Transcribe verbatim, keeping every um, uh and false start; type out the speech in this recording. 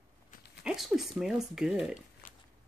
Actually smells good.